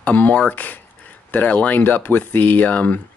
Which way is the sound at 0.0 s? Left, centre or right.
Left.